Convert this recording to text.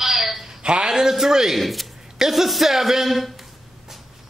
Higher. Higher than a 3. It's a 7.